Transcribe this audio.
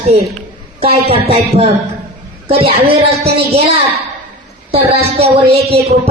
ते काय करतायत बघ. कधी हवे रस्त्याने गेलात तर रस्त्यावर एक एक रुपया.